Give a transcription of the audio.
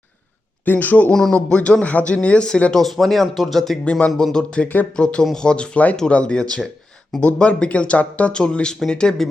389 জন হাজি নিয়ে সিলেট ওসমানী আন্তর্জাতিক বিমানবন্দর থেকে প্রথম হজ ফ্লাইট উড়াল দিয়েছে। বুধবার বিকেল 4টা 40 মিনিটে।